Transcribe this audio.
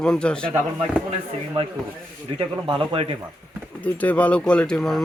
50। এটা double microphone, single microphone, দুইটা কলম ভালো কোয়ালিটির মাল। দুইটাই ভালো কোয়ালিটির মাল।